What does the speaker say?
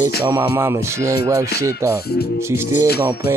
Bitch on my mama, she ain't worth shit though. She still gon' pay.